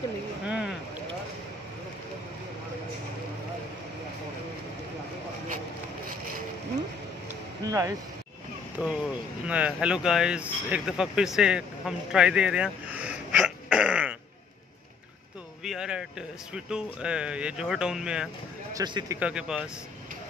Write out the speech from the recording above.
Nice. तो hello guys, एक दफ़ा फिर से हम ट्राई दे रहे हैं। तो we are at Sweeto, ये जौहर टाउन में है, चरसी तिक्का के पास।